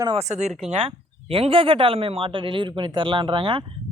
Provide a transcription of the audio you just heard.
வசதி இருக்குங்க. எங்கே கேட்டாலுமே மாட்டை டெலிவரி பண்ணி தரலான்றாங்க.